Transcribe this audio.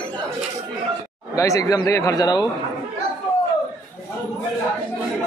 Guys exam देके घर जा रहा हूँ।